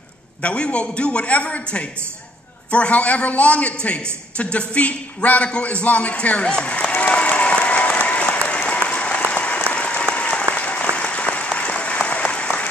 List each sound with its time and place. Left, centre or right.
0.4 s a man's voice: left
4.4 s a sound: left
8.8 s applause: left